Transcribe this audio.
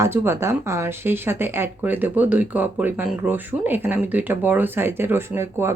কাজু বাদাম, আর সেই সাথে অ্যাড করে দেব 2 কোয়া পরিমাণ রসুন। এখানে আমি দুইটা বড় সাইজের রসুনের কোয়া।